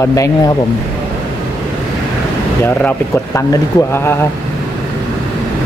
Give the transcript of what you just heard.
แบงค์นะครับผม เดี๋ยวเราไปกดตังค์กันดีกว่า